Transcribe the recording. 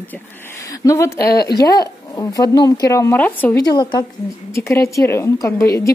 Ну вот я в одном Керама Марацци увидела, как ну, как бы.